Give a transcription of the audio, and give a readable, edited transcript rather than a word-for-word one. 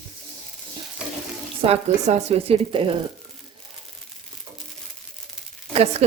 ಸಾಕು, ಸಾಸಿವೆ ಸಿಡಿತ.